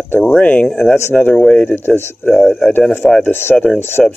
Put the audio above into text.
The ring, and that's another way to identify the southern